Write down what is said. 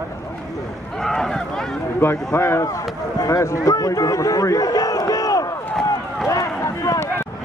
He's back to pass. Pass is complete to number 3.